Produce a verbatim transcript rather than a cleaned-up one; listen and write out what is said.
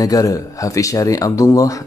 Negara Hafizh Syahrin Abdullah.